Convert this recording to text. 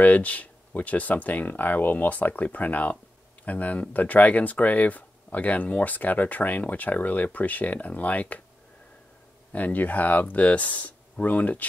Bridge, which is something I will most likely print out. And then the Dragonsgrave, again, more scatter terrain, which I really appreciate and like. And you have this ruined